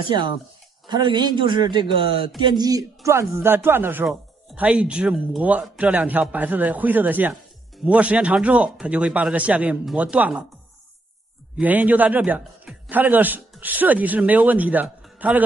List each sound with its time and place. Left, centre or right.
0.1 s a man's voice: centre
11.5 s a man's voice: centre